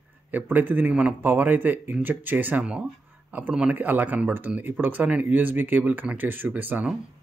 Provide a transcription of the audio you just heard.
ఎప్పుడైతే దీనికి మనం పవర్ అయితే ఇంజెక్ట్ చేసామో అప్పుడు మనకి అలా కనబడుతుంది. ఇప్పుడు ఒకసారి నేను USB cable connect చేసి చూపిస్తాను.